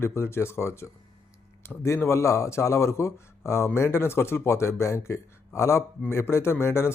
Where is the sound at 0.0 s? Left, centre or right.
Left.